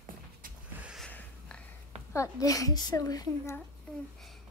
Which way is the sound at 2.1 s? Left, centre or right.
Left.